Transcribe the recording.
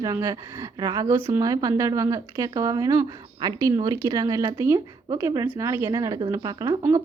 ராகவ் சும்மாவே பந்தாடுவாங்க, கேட்கவா வேணும், அட்டி நொறுக்கிடுறாங்க எல்லாத்தையும். ஓகே ஃப்ரெண்ட்ஸ், நாளைக்கு என்ன நடக்குதுன்னு பார்க்கலாம். உங்கள்.